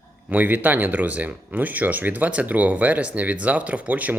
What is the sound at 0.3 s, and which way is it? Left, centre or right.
Speech, right.